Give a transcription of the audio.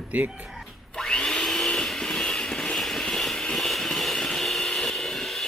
Tik.